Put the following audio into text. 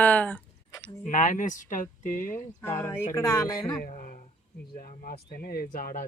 नाही नाही सुटत ते, कारण इकडं आलाय ना. जाम असते ना हे झाडा.